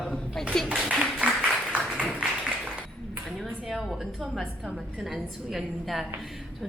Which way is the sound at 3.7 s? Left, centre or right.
Centre.